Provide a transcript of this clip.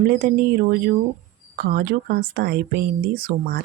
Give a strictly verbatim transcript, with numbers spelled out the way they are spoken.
లేదండి, ఈరోజు కాజు కాస్త అయిపోయింది. సో.